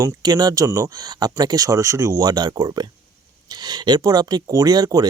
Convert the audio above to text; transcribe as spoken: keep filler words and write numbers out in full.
কেনার জন্য আপনাকে সরাসরি অর্ডার করবে। এরপর আপনি কোরিয়ার করে।